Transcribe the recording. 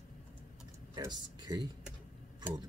SK.